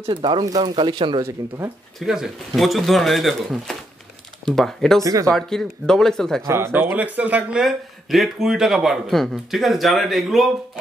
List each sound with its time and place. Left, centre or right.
0.1 s speech: right
2.0 s speech: centre
5.0 s speech: right
5.3 s speech: centre
6.4 s speech: right
6.7 s speech: right
7.6 s speech: centre